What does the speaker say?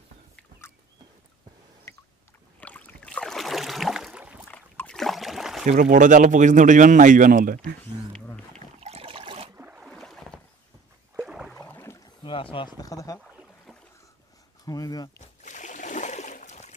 ସେ ପୁରା ବଡ଼ ଜାଲ ପକେଇଛନ୍ତି, ଗୋଟେ ଯିବା ନା ନାଇଁ ଯିବା ନହେଲେ। ଆସ ଆସ, ଦେଖ ଦେଖ।